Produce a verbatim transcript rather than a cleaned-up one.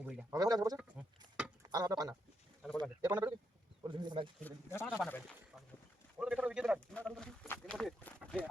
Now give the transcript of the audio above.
હવે શું ખબર છે? આના આપણે પાના. એ પાના પેલું. ઓલું ધીમે ધીમે.